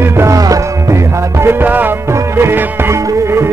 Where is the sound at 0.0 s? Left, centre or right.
Right.